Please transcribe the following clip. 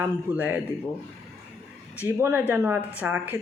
ভুলাইয়া দিব। জীবনে যেন আর চা খেতে।